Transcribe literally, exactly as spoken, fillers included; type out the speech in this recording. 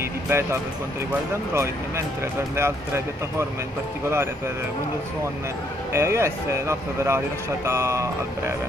di beta per quanto riguarda Android, mentre per le altre piattaforme, in particolare per Windows Phone e iOS, l'app verrà rilasciata a breve.